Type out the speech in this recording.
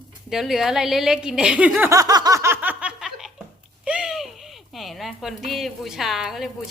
เดี๋ยวเหลืออะไรเล็กๆกินเอง เห็นไหมคนที่บูชาเขาเรียกบู